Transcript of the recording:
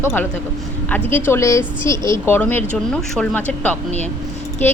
ভালো থেকো। আজকে চলে এসেছি এই গরমের জন্য শোল মাছের টক নিয়ে। কে।